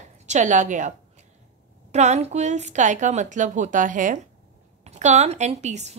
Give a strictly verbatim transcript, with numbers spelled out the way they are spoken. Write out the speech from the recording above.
चला गया। ट्रांक्विल स्काई का मतलब होता है काम एंड पीसफुल।